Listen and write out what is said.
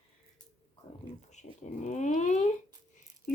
Koyalım poşetini.